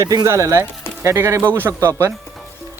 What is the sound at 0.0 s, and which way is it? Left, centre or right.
Speech, right.